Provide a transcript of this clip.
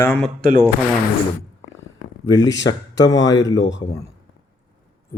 രണ്ടാമത്തെ ലോഹമാണെങ്കിലും വെള്ളി ശക്തമായൊരു ലോഹമാണ്.